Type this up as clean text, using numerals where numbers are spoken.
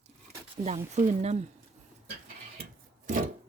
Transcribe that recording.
ดังฟืนนำ